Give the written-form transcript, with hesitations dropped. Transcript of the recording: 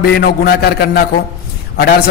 બેનો ગુણાકાર કરી નાખો. 18.